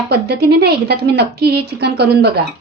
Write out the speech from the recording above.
पद्धतीने ना एकदा तुम्ही नक्की हे चिकन करून बघा.